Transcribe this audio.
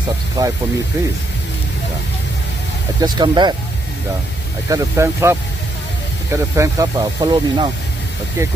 Subscribe for me, please. Yeah. I just come back. Yeah. I got a fan club. I got a fan club. Follow me now. Okay.